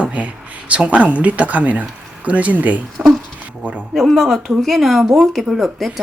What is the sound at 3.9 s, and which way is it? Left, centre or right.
Speech, centre.